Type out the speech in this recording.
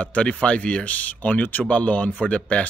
35 years on YouTube alone for the past